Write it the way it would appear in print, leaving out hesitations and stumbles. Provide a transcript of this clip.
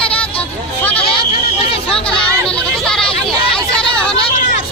সকালে সকালে আউনের লাগে তো তারা আইছে, আইসে ওখানে।